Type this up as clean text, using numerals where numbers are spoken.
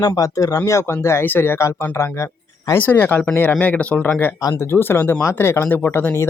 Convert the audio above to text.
பார்த்து ரம்யாவுக்கு வந்து ஐஸ்வர்யா கால் பண்ணுறாங்க. ஐஸ்வர்யா கால் பண்ணி ரம்யா கிட்ட சொல்கிறாங்க, அந்த ஜூஸில் வந்து மாத்திரையை கலந்து போட்டது நீ.